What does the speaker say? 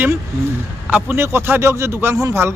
আপুনি কথা দিয়ক যে দোকানখন ভাল।